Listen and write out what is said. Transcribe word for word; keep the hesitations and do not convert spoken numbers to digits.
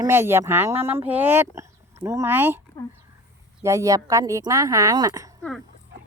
แม่เหยียบหางนะน้ำเพชรรู้ไหม อย่าเหยียบกันอีกนะหางน่ะ